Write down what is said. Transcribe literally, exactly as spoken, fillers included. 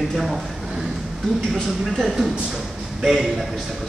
Diventiamo, tutti possono diventare tutto. Bella questa cosa.